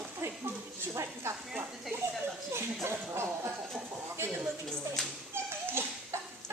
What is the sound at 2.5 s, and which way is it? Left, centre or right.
Speech, right.